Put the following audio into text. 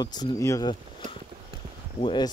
Nutzen ihre US.